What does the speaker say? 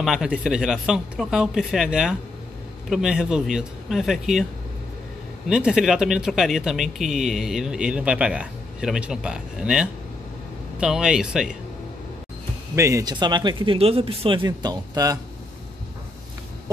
Máquina terceira geração, trocar o PCH, problema resolvido. Mas aqui, nem terceirizado também não trocaria também, que ele não vai pagar. Geralmente não paga, né? Então é isso aí. Bem, gente, essa máquina aqui tem duas opções então, tá?